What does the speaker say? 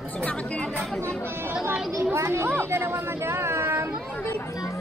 180 dalawa, madam.